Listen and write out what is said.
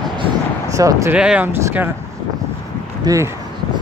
So today I'm just gonna be